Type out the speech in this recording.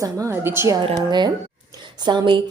செம அதிர்ச்சி ஆகிறாங்க. சாமி,